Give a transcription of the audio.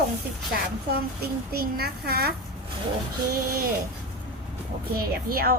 ส่ง13 ฟองจริงๆนะคะ โอเค โอเค เดี๋ยวพี่เอา